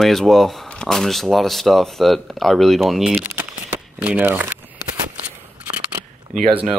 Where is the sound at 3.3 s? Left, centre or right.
Right.